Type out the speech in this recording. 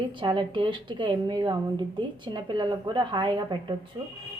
చాలా టేస్టీగా ఎమ్మీగా ఉండిద్ది. చిన్నపిల్లలకు కూడా హాయిగా పెట్టొచ్చు.